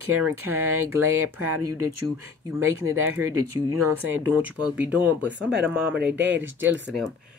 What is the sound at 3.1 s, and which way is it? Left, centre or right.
Speech, right.